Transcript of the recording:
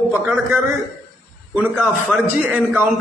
पकड़कर उनका फर्जी एनकाउंटर।